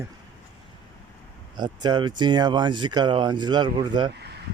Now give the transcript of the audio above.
Hatta bütün yabancı karavancılar burada.